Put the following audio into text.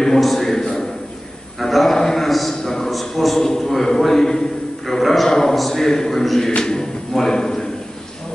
Moć svijeta. Nadahni nas da kroz posluh Tvojoj volji preobražavamo svijet u kojem živimo. Molimo te.